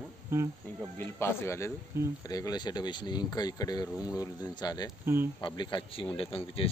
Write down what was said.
ఇంకా bill pass కాలేదు. రేకుల షెడ్ వేసిన ఇంకా ఇక్కడ రూమ్లు దించాలి. పబ్లిక్ వచ్చి ఉండేందుకు చేసి.